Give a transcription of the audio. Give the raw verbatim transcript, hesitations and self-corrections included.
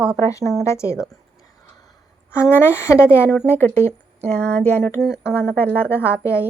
ഓപ്പറേഷനും കൂടെ ചെയ്തു. അങ്ങനെ എന്റെ ധ്യാനൂട്ടനെ കിട്ടി. ധ്യാനൂട്ടൻ വന്നപ്പോൾ എല്ലാവർക്കും ഹാപ്പിയായി.